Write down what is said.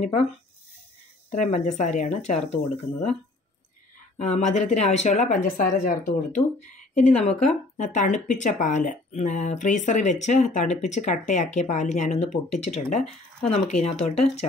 ഇപ്പം ഇത്രയും പഞ്ചസാരയാണ് ചേർത്ത് കൊടുക്കുന്നത്. മധുരത്തിന് ആവശ്യമുള്ള പഞ്ചസാര ചേർത്ത് കൊടുത്തു. ഇനി നമുക്ക് തണുപ്പിച്ച പാല്, ഫ്രീസറിൽ വെച്ച് തണുപ്പിച്ച് കട്ടയാക്കിയ പാല് ഞാനൊന്ന് പൊട്ടിച്ചിട്ടുണ്ട്. അപ്പോൾ നമുക്കിതിനകത്തോട്ട്.